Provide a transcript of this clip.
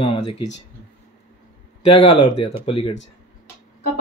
मामाच्या कीच त्या गालावरती आता पलीकडच्या.